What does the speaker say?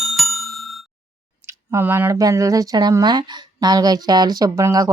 మా మనవడు బెండలు తెచ్చాడమ్మా. 4-5 సార్లు శుభ్రంగా.